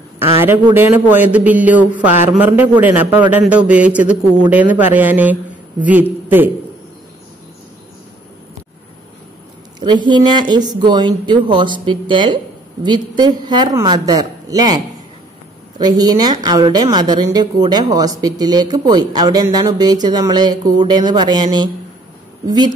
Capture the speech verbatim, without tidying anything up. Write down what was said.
ആരെ കൂടെയാണ് പോയത് ബില്ലു? ഫാർമറിന്റെ കൂടെയാണ്. അപ്പൊ അവിടെ എന്താ ഉപയോഗിച്ചത് കൂടെ എന്ന് പറയാന്? With. Raheena is going to hospital with her mother അല്ലേ? റഹീന അവളുടെ മദറിന്റെ കൂടെ ഹോസ്പിറ്റലിലേക്ക് പോയി. അവിടെ എന്താണ് ഉപയോഗിച്ചത് നമ്മള് കൂടെ എന്ന് പറയാന്? വിത്ത്.